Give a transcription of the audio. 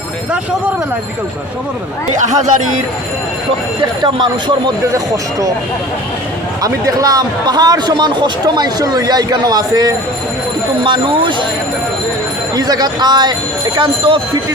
এটা সবর বেলায় জিকাউকা, সবর বেলায়। এই আহাজারির প্রত্যেকটা মানুষের মধ্যে যে কষ্ট, আমি দেখলাম পাহাড় সমান কষ্ট মানুষ লইয়া এখানেও আছে, কিন্তু মানুষ এই জায়গাত আয় একান্ত ফিটি।